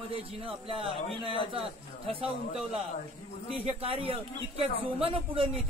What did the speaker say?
मध्ये जिनं आपल्या अभिनयाचा ठसा उमटवला, ते हे कार्य इतक्या जोमानं पुढे नेते.